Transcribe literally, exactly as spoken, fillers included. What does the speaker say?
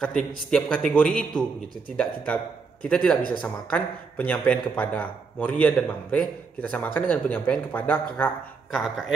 Setiap kategori itu gitu. Tidak kita kita tidak bisa samakan penyampaian kepada Moria dan Mamre, kita samakan dengan penyampaian kepada K K K.